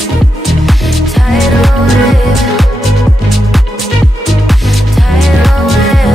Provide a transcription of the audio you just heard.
Tidal wave. Tidal wave.